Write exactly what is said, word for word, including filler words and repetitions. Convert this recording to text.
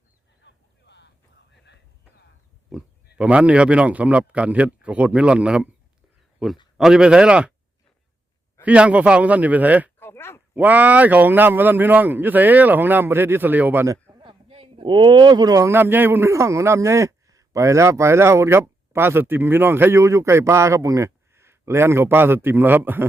ประมาณนี้ครับพี่น้องสำหรับการเฮ็ดข้าวโพดเมลอนนะครับ คุณเอาสิไปไสล่ะ คือยังฟ้าๆของท่านสิไปไส ของน้ ว้ายเขาห้องน้ำมาท่านพี่น้องอยู่ไสล่ะห้องน้ำประเทศอิสราเอลบ้านเนี่ย โอ้ยพุ่นห้องน้ำใหญ่พุ่นพี่น้องห้องน้ำใหญ่ไปแล้วไปแล้วพุ่นครับปลาสติมพี่น้องใครอยู่อยู่ใกล้ปลาครับพวกนี้ แล่นเขาปลาสติมแล้วครับ